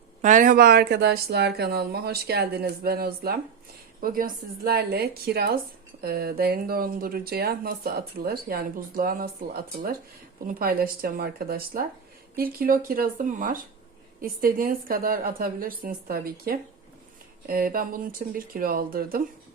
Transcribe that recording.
Merhaba arkadaşlar, kanalıma hoş geldiniz. Ben Özlem. Bugün sizlerle kiraz derin dondurucuya nasıl atılır, yani buzluğa nasıl atılır, bunu paylaşacağım arkadaşlar. 1 kilo kirazım var. İstediğiniz kadar atabilirsiniz tabii ki. Ben bunun için 1 kilo aldırdım.